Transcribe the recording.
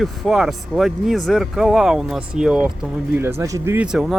Фар, складні зеркала у нас є у автомобіля. Значить, дивіться, у нас.